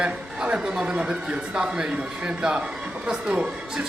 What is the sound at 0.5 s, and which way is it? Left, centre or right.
Speech, centre.